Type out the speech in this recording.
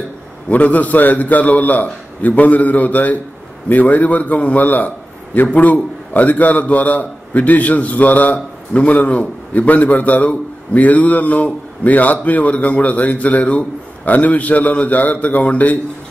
ఉన్నత స్థాయి అధికారుల వల్ల ఇబ్బందులు ఎదురవుతాయి. మీ వైరివర్గం వల్ల ఎప్పుడూ అధికారుల ద్వారా, పిటిషన్స్ ద్వారా మిమ్మలను ఇబ్బంది పెడతారు. మీ ఎదుగుదలను మీ ఆత్మీయ వర్గం కూడా సహించలేరు. అన్ని విషయాల్లోనూ జాగ్రత్తగా ఉండి.